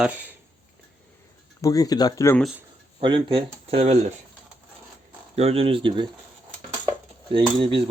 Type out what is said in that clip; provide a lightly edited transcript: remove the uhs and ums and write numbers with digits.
Bugünkü daktilomuz Olympe Traveller. Gördüğünüz gibi rengini biz